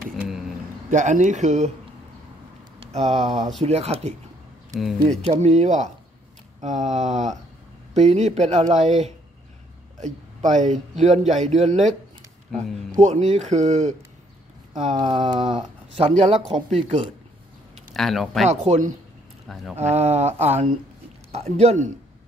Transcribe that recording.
อืม แต่อันนี้คือสุริยคติ อืม นี่จะมีว่าปีนี้เป็นอะไรไปเดือนใหญ่เดือนเล็ก อืม พวกนี้คือสัญลักษณ์ของปีเกิด อ่านออกไหม ถ้าคน อ่านออกไหม อ่านเย่น